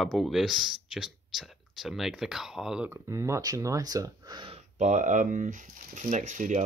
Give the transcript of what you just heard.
I bought this just to make the car look much nicer. But for the next video,